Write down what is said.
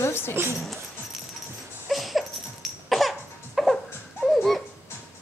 Move, sweetie.